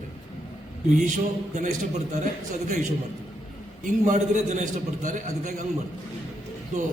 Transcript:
ಈ ಶೋ ಜನ ಇಷ್ಟಪಡ್ತಾರೆ, ಸೊ ಅದಕ್ಕಾಗಿ ಈ ಶೋ ಮಾಡ್ತೀವಿ. ಹಿಂಗೆ ಮಾಡಿದ್ರೆ ಜನ ಇಷ್ಟಪಡ್ತಾರೆ, ಅದಕ್ಕಾಗಿ ಹಂಗೆ ಮಾಡ್ತೀವಿ. ಸೊ.